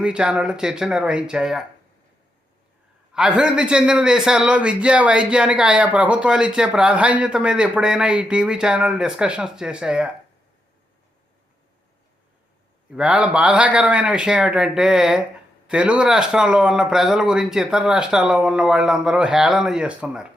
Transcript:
ఛానళ్ళు చర్చ నిర్వహించాయా? అభివృద్ధి చెందిన దేశాల్లో విద్యా వైద్యానికి ఆయా ప్రభుత్వాలు ఇచ్చే ప్రాధాన్యత మీద ఎప్పుడైనా ఈ TV channel discussions చేశాయా? ఈవేళ బాధాకరమైన విషయం ఏమిటంటే, తెలుగు రాష్ట్రంలో ఉన్న ప్రజల గురించి ఇతర రాష్ట్రాల్లో ఉన్న వాళ్ళందరూ హేళన చేస్తున్నారు.